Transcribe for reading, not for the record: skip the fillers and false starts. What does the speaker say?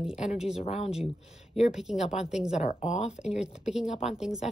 The energies around you. You're picking up on things that are off and you're picking up on things that